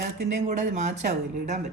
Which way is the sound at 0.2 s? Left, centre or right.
Right.